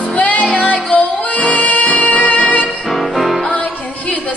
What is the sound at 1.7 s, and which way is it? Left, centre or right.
Music, left.